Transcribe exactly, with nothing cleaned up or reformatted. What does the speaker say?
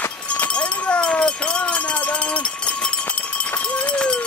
Here we go. Come on now, Don. Woo!